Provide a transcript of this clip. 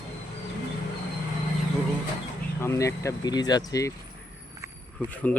সামনে একটা ব্রিজ আছে, খুব সুন্দর।